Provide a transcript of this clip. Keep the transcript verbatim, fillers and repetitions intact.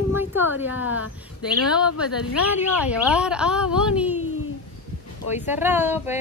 Misma historia. De nuevo al veterinario a llevar a Bonnie. Hoy cerrado, pero...